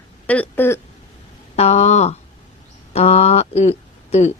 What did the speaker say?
ตึ ตึ ตอ ตอ อึ ตึ